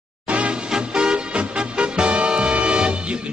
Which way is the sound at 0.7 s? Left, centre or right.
Right.